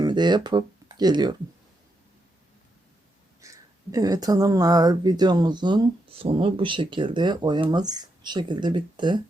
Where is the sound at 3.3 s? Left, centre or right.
Centre.